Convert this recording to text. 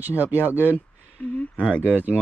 Helped you out good? Mm-hmm. All right, good. You want